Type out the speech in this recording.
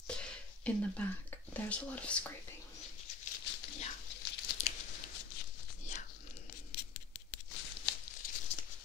In the back, there's a lot of scraping. Yeah. Yeah.